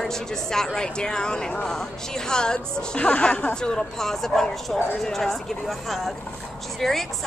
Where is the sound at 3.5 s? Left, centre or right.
Centre.